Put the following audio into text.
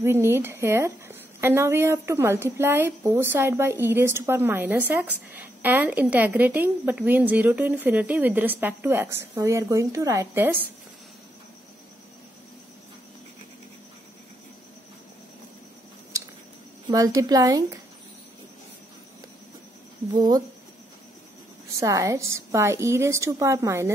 We need here, and now we have to multiply both sides by e raised to power minus x and integrating between 0 to infinity with respect to x. Now we are going to write this. Multiplying both sides by e raised to power minus.